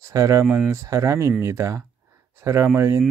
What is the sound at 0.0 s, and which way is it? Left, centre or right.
Speech, right.